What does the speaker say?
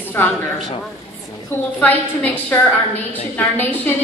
Stronger, who will fight to make sure our nation.